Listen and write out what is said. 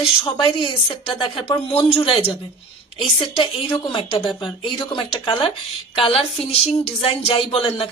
সবাইরই এই সেটটা দেখার পর মন জুড়ায় যাবে। এই সেটটা এইরকম একটা ব্যাপার, এইরকম একটা colour, colour finishing design যাই বলেন না।